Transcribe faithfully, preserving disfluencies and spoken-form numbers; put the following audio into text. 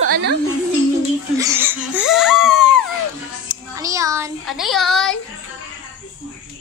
Ano? Ano yan? Ano yon?